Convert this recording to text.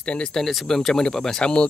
Standard-standard sebelum macam mana Pak Ban? Sama.